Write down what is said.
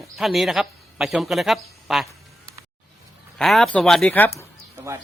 ท่านนี้นะครับ ไปชมกันเลยครับไป ครับ สวัสดีครับ สวัส